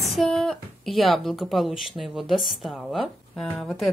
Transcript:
Я благополучно его достала. Вот.